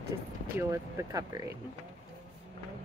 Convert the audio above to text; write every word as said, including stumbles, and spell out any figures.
Just deal with the copyright.